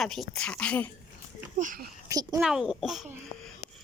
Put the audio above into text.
พริกค่ะ พริกเน่า